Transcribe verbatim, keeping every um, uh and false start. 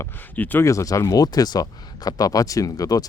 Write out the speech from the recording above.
이쪽에서 잘 못해서 갖다 바친 것도.